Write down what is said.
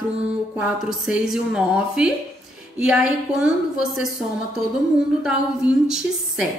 1, o 4, o 6 e o 9. E aí, quando você soma todo mundo, dá o 27.